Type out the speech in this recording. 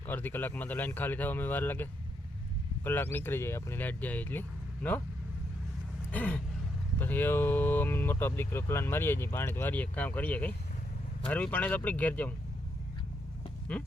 અડધી કલાકમાં તો લાઈન ખાલી થવામાં વાર લાગે, કલાક નીકળી જાય આપણી લાઇટ જાય એટલી નો. પછી એવો અમે મોટો દીકરો પ્લાન મારીએ છીએ, પાણી તો વારીએ, કામ કરીએ કંઈ વારવી પાણી તો આપણે ઘેર જવું. હમ.